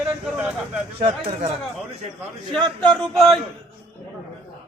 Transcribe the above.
76 करा. 76 रुपये.